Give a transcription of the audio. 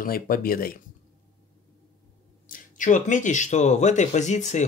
Победой. Хочу отметить, что в этой позиции